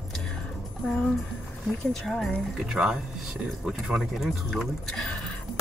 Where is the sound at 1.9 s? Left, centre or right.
Centre.